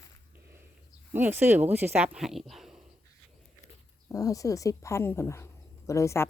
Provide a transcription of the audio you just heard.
มึงอยากซื้อบ่ กูสิสับให้ เออ ซื้อ 10,000 เพิ่นว่า ก็เลยสับ